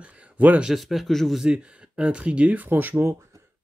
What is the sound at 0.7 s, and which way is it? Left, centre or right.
Speech, centre.